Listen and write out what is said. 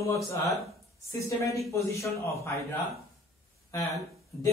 Marks are systematic position of Hydra and